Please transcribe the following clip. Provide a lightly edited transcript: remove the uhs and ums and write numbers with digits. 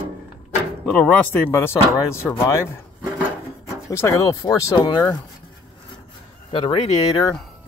A little rusty, but it's all right, it'll survive. Looks like a little four-cylinder. Got a radiator.